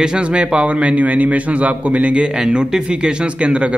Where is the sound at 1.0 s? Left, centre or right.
Right.